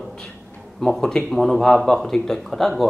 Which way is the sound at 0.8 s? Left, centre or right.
Centre.